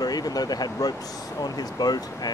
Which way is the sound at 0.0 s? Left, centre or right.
Left.